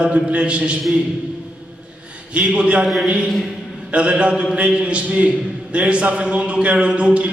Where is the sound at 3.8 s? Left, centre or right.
Right.